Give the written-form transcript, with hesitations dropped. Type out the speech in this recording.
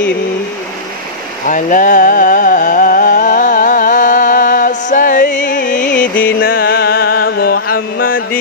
Ala Sayyidina Muhammadin.